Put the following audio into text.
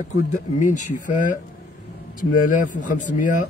التأكد من شفاء 8500.